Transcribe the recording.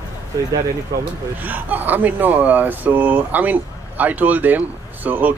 So is there any problem for you? I mean, no. So, I mean, I told them, so.